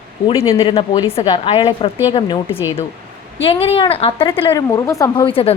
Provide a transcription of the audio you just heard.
കൂടി നിന്നിരുന്ന പോലീസുകാർ അയാളെ പ്രത്യേകം നോട്ട് ചെയ്തു. എങ്ങനെയാണ് അത്തരത്തിലൊരു മുറിവ് സംഭവിച്ചതെന്ന്.